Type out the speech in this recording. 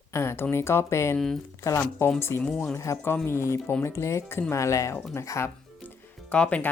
ตรงนี้ก็เป็นกระหล่ำปมสีม่วงนะครับ ก็มีปมเล็กๆขึ้นมาแล้วนะครับ ก็เป็นการ